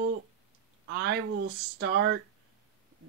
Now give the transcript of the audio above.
I will start.